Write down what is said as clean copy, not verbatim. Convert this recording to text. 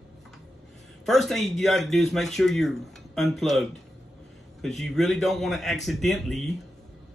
First thing you got to do is make sure you're unplugged, because you really don't want to accidentally.